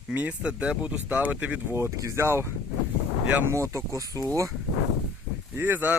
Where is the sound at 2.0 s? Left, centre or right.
Right.